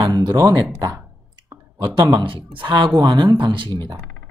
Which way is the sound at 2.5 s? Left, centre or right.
Right.